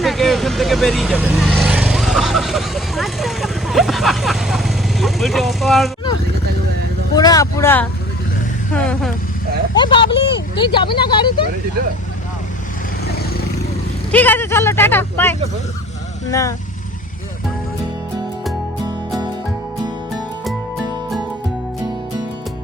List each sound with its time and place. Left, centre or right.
0.0 s vehicle: centre
7.2 s speech: centre
9.7 s speech: centre
14.1 s speech: centre